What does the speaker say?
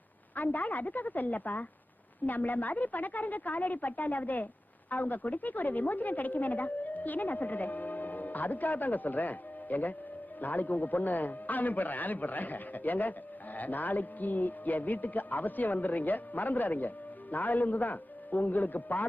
அந்த ஆள் அதுக்காக சொல்லலப்பா, நம்மள மாதிரி பணக்காரங்க காலடி பட்டாலாவது அவங்க குடிசைக்கு ஒரு விமோச்சனம் கிடைக்குமேனதான். என்ன நான் சொல்றது? அதுக்காக தாங்க சொல்றேன். ஏங்க நாளைக்கு உங்க பொண்ணு அனுப்பிடுறேன் அனுப்பிடுறேன். ஏங்க நாளைக்கு என் வீட்டுக்கு அவசியம் வந்துடுறீங்க, மறந்துடாதீங்க. நாளையில இருந்து தான் உங்களுக்கு பாடம்.